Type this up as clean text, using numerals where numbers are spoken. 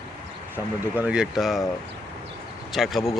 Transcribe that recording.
সামনে দোকানে গিয়ে একটা চা খাবো।